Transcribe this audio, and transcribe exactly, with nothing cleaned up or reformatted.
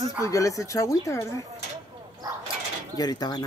Pues yo les echo agüita, ¿verdad? Y ahorita van a